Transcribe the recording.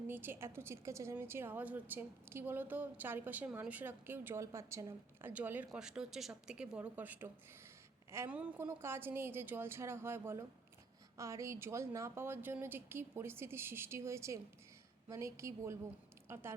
নিচে এত চিৎকার চেঁচামেচির আওয়াজ হচ্ছে, কি বলো তো, চারিপাশের মানুষেরা কেউ জল পাচ্ছে না। আর জলের কষ্ট হচ্ছে সবথেকে বড় কষ্ট। এমন কোনো কাজ নেই যে জল ছাড়া হয় বলো। আর এই জল না পাওয়ার জন্য যে কী পরিস্থিতির সৃষ্টি হয়েছে, মানে কি বলবো। আর তার।